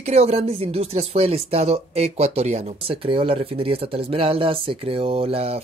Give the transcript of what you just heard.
Creó grandes industrias fue el Estado ecuatoriano. Se creó la refinería estatal Esmeraldas, se creó la